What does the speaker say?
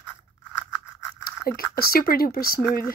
Like a super duper smooth